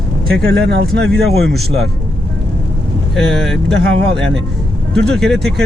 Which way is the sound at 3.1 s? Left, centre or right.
Centre.